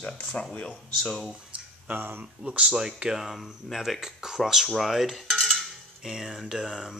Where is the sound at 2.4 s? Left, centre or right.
Right.